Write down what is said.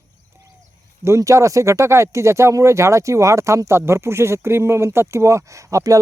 दोन चार असे घटक आहेत की ज्याच्यामुळे झाडाची वाढ थांबतात. भरपूरसे शेतकरी म्हणतात की बुवा आपल्याला.